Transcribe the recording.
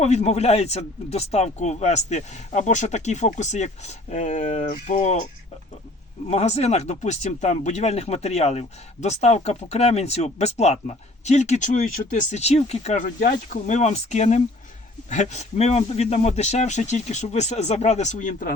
Відмовляються доставку вести, або ще такі фокуси, як по магазинах, допустим, там будівельних матеріалів, доставка по Кременцю безплатна. Тільки чують, що ти з Сичівки, кажуть: "Дядьку, ми вам скинемо, ми вам віддамо дешевше, тільки щоб ви забрали своїм транспортом".